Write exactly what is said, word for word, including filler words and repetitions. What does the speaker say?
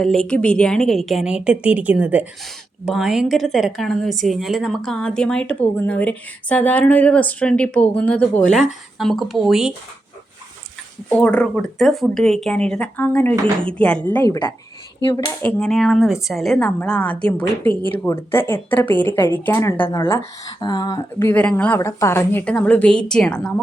ലേക്ക് ബിരിയാണി കഴിക്കാനായിട്ട് എത്തിയിരിക്കുന്നത്. ഭയങ്കര തിരക്കാണെന്ന് വെച്ച് കഴിഞ്ഞാൽ നമുക്ക് ആദ്യമായിട്ട് പോകുന്നവർ സാധാരണ ഒരു റെസ്റ്റോറൻറ്റിൽ പോകുന്നത് പോലെ നമുക്ക് പോയി ഓർഡർ കൊടുത്ത് ഫുഡ് കഴിക്കാനിരുന്ന് അങ്ങനെ ഒരു രീതിയല്ല ഇവിടെ. ഇവിടെ എങ്ങനെയാണെന്ന് വെച്ചാൽ നമ്മൾ ആദ്യം പോയി പേര് കൊടുത്ത് എത്ര പേര് കഴിക്കാനുണ്ടെന്നുള്ള വിവരങ്ങൾ അവിടെ പറഞ്ഞിട്ട് നമ്മൾ വെയിറ്റ് ചെയ്യണം. നമുക്ക്.